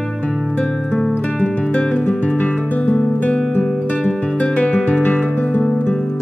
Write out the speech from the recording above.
(no speech)